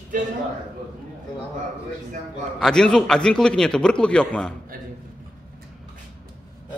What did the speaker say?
Один зуб, один клык нету, bir клык yo'qmi? Один.